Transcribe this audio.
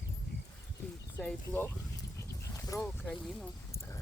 І цей блог про Україну.